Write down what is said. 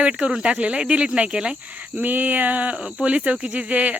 Private करून टाकलेलं आहे, डिलीट नाही केलं आहे. मी पोलीस चौकीचे जे.